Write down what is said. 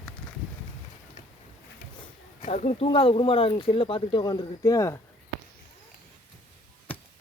அதுக்குன்னு தூங்காத குடும்படா, செல்லை பார்த்துக்கிட்டே உட்காந்துருக்குது.